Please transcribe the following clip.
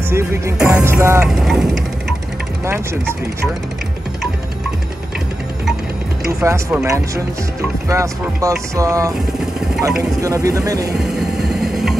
See if we can catch that Mansions feature. Too fast for Mansions, too fast for Buzzsaw. I think it's gonna be the Mini.